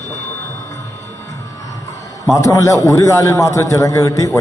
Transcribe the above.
മാത്രമല്ല, ഒരു കാലിൽ മാത്രം ചിലങ്ക കെട്ടി.